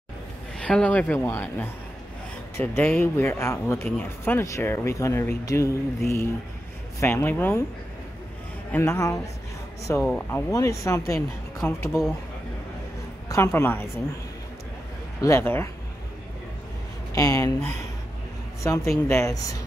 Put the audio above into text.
Hello everyone. Today we're out looking at furniture. We're going to redo the family room in the house. So I wanted something comfortable, compromising, leather, and something that's